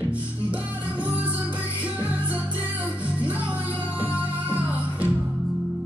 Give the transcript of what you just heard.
But it wasn't because I didn't know you.